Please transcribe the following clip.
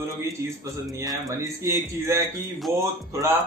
दोनों की चीज पसंद नहीं है। मनीष की एक चीज है कि वो थोड़ा